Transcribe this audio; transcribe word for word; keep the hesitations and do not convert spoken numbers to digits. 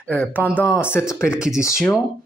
Pendant cette perquisition,